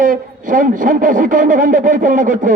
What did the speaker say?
সন্ত্রাসী কর্মকাণ্ড পরিচালনা করছে।